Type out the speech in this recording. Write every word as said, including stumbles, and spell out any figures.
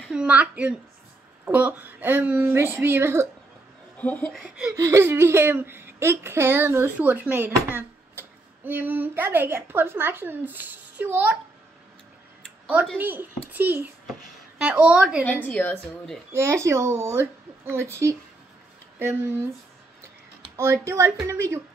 Smagt, øhm, og øhm, hvis vi, hvad hed, hvis vi øhm, ikke havde noget surt smag i den her. Øhm, der vil jeg gætte på, at det smagte sådan syv, otte, otte, ni, ti. Nej, otte. Han siger også otte. Ja, jeg siger otte og ti. Øhm, og det var alt for den video.